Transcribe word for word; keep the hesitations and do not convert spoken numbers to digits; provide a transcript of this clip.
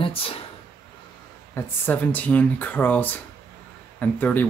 That's seventeen curls and thirty.